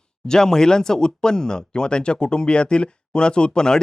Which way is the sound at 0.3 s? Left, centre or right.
Centre.